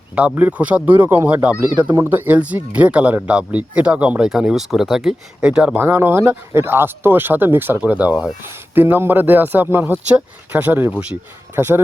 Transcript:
ডাবলির খোসা দুই রকম হয় ডাবলি, এটাতে মূলত এলসি গ্রে কালারের ডাবলি, এটাকে আমরা এখানে ইউজ করে থাকি। এটা আর ভাঙানো হয় না, এটা আস্ত এর সাথে মিক্সার করে দেওয়া হয়। 3 নম্বরে দেওয়া আছে আপনার হচ্ছে খেসারির ভুসি। খেসারির।